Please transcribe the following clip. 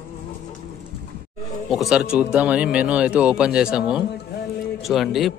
ఒకసారి చూద్దామని మెనూ అయితే ఓపెన్ చేసాము. చూడండి.